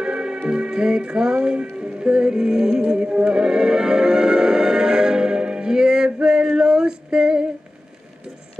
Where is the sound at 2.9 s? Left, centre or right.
Right.